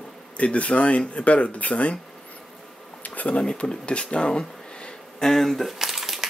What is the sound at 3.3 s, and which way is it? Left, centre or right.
Speech, left.